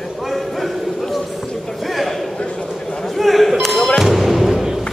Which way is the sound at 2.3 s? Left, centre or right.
Left.